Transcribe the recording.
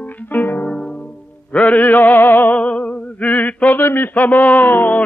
Criollito de mis amores.